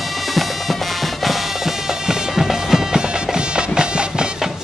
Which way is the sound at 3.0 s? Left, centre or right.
Right.